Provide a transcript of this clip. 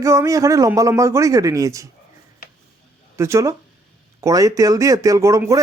আমি এখানে লম্বা লম্বা করেই কেটে নিয়েছি। তো চলো কড়াইয়ে তেল দিয়ে তেল গরম করে।